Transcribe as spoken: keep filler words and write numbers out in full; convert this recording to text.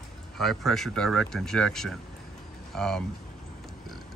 High pressure direct injection. Um,